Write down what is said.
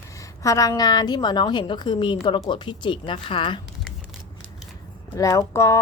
พลังงานที่หมอน้องเห็นก็คือมีนกรกฎพิจิกนะคะ แล้วก็